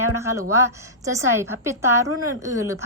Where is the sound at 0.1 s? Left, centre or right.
Centre.